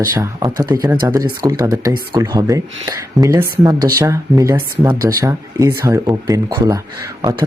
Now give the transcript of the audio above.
অর্থাৎ এখানে যাদের স্কুল তাদেরটা স্কুল হবে। মিলাস মাদ্রাসা, মিলাস মাদ্রাসা ইজ হয় ওপেন, খোলা। অর্থাৎ।